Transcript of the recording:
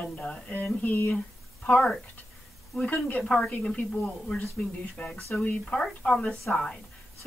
And he parked. We couldn't get parking and people were just being douchebags, so we parked on the side. So